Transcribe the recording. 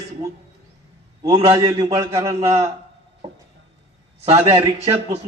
ओमराजे निंबाळकरांना साध्या रिक्षात बसून.